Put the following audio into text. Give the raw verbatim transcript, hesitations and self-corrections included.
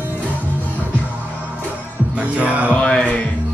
Max Holloway.